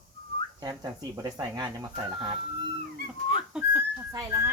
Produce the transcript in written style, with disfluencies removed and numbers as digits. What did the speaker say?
แถมจังสี่บ่ได้ใส่งานยังมาใส่รหัส ใส่ละ